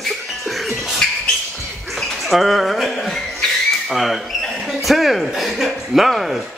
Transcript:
All right. All right. 10, 9.